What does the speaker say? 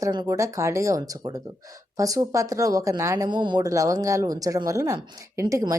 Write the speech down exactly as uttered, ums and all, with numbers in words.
కూడా ఖాళీగా ఉంచకూడదు. పసుపు పాత్రలో ఒక నాణెము, మూడు లవంగాలు ఉంచడం వలన ఇంటికి మంచి.